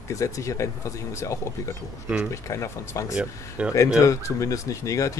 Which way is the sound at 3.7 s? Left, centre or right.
Left.